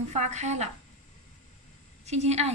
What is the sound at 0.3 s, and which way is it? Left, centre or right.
Speech, centre.